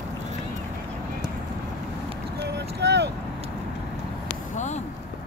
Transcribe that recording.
Let's go, let's go. Come.